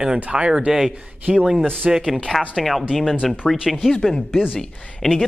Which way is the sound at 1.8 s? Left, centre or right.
Centre.